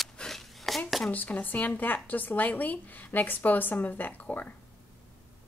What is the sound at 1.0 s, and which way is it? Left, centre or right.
Speech, left.